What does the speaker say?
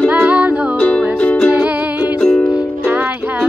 My lowest place, I have.